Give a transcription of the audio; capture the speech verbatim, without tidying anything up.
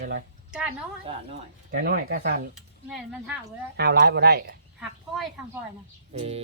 อะไร กล้าน้อย ก้าน้อย แกน้อยแกสั้น แม่นมันห่าวแล้ว ห้าวร้ายบ่ได้ หักพ่อยทางพ่อยนะ เอ